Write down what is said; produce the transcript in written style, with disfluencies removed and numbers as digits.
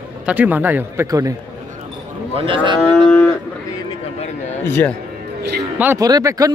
Tadi mana ya pegone? Banyak sapi tapi seperti ini gambarnya. Iya. Malbore pegon.